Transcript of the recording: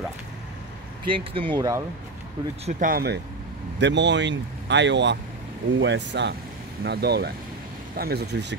Piękny mural, który czytamy Des Moines, Iowa, USA na dole. Tam jest oczywiście.